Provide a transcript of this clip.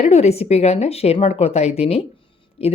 ಎರಡು ರೆಸಿಪಿಗಳನ್ನು ಶೇರ್ ಮಾಡ್ಕೊಳ್ತಾ ಇದ್ದೀನಿ.